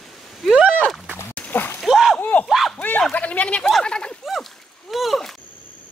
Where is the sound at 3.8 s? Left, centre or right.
Centre.